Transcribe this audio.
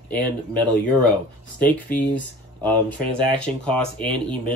and MetaEuro. Stake fees, transaction costs, and